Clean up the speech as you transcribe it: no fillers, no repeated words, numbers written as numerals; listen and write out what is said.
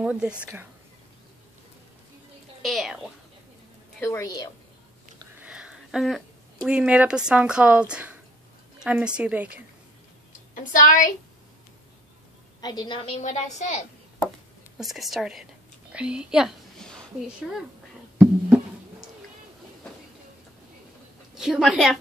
With this girl. Ew. Who are you? And we made up a song called I Miss You Bacon. I'm sorry. I did not mean what I said. Let's get started. Ready? Yeah. Are you sure? Okay. You might have.